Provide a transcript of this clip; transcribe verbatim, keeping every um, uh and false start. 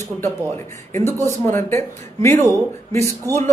చేసుకుంటూ పోవాలి. ఎందుకోసం అనంటే మీరు మీ స్కూల్లో.